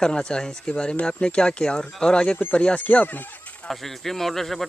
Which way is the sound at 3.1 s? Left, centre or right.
Left.